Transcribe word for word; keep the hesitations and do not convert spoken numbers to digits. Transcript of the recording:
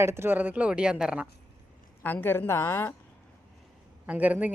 எடுத்துகிட்டு வர்றதுக்குள்ளே ஒடியாந்துடுறான். அங்கே இருந்தான், அங்கேருந்து.